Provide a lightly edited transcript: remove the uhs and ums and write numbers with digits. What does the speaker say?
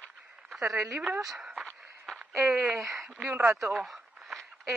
Cerré libros, vi un rato.